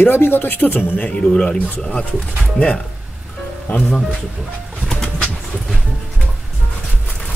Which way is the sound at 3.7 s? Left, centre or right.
Left.